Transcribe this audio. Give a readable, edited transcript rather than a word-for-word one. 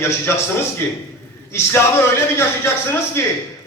Yaşayacaksınız ki, İslam'ı öyle bir yaşayacaksınız ki.